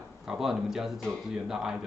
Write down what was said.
搞不好你们家是只有支援到 I 的。